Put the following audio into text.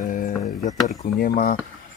Wiaterku nie ma.